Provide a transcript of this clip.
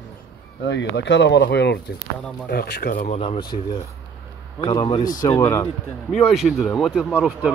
Ayya, da kalamar a xuya Nurdin. Kalamar. Aqc kalamar, nɛam a sidi. Kalamar yessawar. 120 dirhem, wa معروف الثمن.